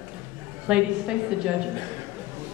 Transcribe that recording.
Ladies, face the judges.